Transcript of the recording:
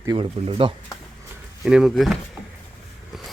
എടുപ്പുണ്ട് കേട്ടോ. ഇനി നമുക്ക്.